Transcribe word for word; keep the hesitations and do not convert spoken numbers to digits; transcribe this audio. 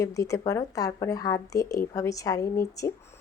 দিতে পারো। তারপরে হাত দিয়ে এইভাবে ছাড়িয়ে নিচ্ছি।